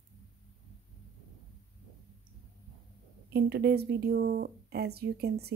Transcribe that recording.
In today's video, as you can see,